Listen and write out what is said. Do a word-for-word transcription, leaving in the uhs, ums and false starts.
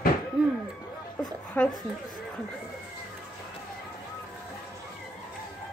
Mmm, it's crunchy, it's crunchy.